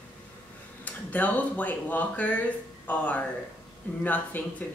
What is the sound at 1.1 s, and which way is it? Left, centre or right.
Speech, left.